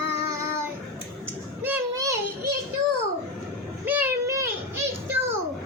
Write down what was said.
Mimi itu. Mimi itu.